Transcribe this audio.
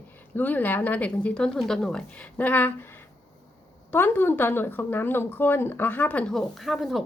รู้อยู่แล้วนะเด็กบัญชีต้นทุนต่อหน่วยนะคะ ต้นทุนต่อหน่วยของน้ำนมข้นเอา 5,600 5,600